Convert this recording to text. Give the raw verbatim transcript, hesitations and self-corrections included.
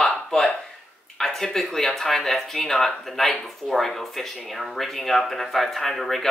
But I typically, I'm tying the F G knot the night before I go fishing, and I'm rigging up, and if I have time to rig